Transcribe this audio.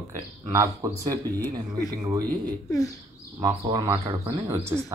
Okay, నాకు కొద్దిసేపు ఇయ్యి, నేను మీటింగ్ పోయి మా ఫోన్ మాట్లాడుకొని వచ్చేస్తాను.